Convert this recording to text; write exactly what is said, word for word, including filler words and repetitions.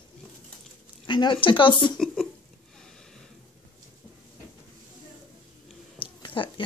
I know it tickles. That, yeah.